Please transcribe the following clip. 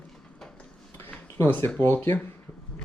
Тут у нас є полки.